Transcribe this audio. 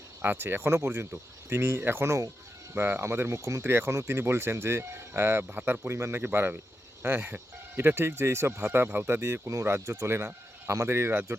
আছে এখনও পর্যন্ত। তিনি এখনও বা আমাদের মুখ্যমন্ত্রী এখনও তিনি বলছেন যে ভাতার পরিমাণ নাকি বাড়াবে। হ্যাঁ, এটা ঠিক যে এইসব ভাতা ভাউতা দিয়ে কোনো রাজ্য চলে না। আমাদের এই রাজ্য।